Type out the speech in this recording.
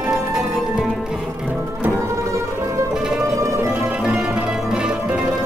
(no speech)